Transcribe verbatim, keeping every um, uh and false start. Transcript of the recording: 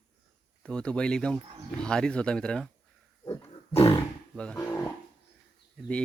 तो तो बैल एकदम भारीच होता मित्रांनो. बघा.